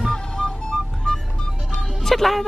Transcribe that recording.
Sitten lähdetään.